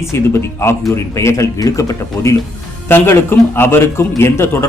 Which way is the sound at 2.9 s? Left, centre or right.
Left.